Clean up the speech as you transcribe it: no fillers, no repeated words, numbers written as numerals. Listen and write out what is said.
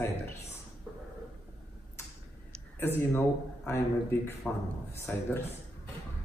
Ciders. As you know, I am a big fan of ciders.